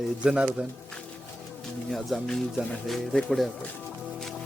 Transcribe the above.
जनार्दन आणि आज आम्ही जाणार आहे रेकोड्यावर.